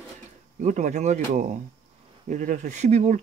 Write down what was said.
이것도 마찬가지로 예를 들어서 12V.